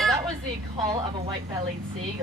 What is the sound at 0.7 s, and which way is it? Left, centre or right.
Speech, centre.